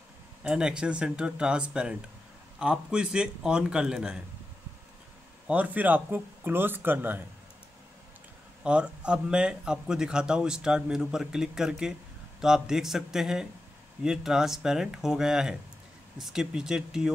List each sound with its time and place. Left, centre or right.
0.4 s speech: centre
5.5 s speech: centre
8.6 s speech: centre